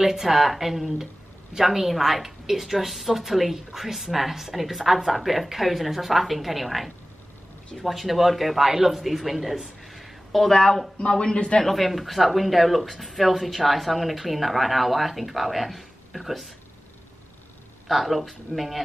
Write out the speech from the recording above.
Glitter and, do you know what I mean? Like, it's just subtly Christmas and it just adds that bit of coziness. That's what I think anyway. He's watching the world go by. He loves these windows. Although my windows don't love him because that window looks filthy chai, so I'm going to clean that right now while I think about it, because that looks minging.